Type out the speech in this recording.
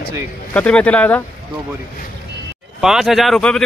कतरी मेथी लाया था? 2 बोरी। 5000 रुपए।